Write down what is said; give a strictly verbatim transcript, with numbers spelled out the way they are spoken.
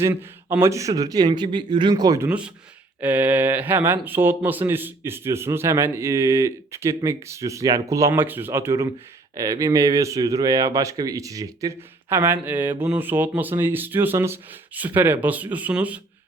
Amacı şudur. Diyelim ki bir ürün koydunuz. E, hemen soğutmasını istiyorsunuz. Hemen e, tüketmek istiyorsunuz. Yani kullanmak istiyorsunuz. Atıyorum e, bir meyve suyudur veya başka bir içecektir. Hemen e, bunun soğutmasını istiyorsanız süpere basıyorsunuz.